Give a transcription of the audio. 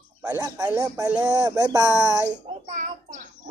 ไปแล้วไปแล้วไปแล้วบ๊ายบาย บ๊ายบายจ้ะ